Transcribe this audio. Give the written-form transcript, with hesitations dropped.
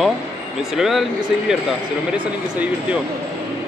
Se lo voy a dar a alguien que se divierta, se lo merece alguien que se divirtió.